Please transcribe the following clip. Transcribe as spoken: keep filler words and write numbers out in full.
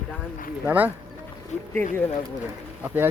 না না, উঠতে দিবে না পুরো। আপনি।